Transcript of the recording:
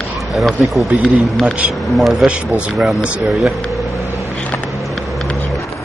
I don't think we'll be eating much more vegetables around this area.